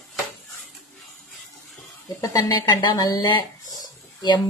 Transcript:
ഇപ്പൊ തന്നെ കണ്ടാൽ നല്ല.